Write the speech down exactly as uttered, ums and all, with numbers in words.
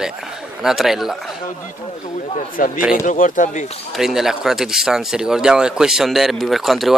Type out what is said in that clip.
Anatrella Terza B contro quarta B. Prende le accurate distanze. Ricordiamo che questo è un derby per quanto riguarda.